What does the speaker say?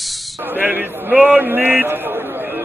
There is no need.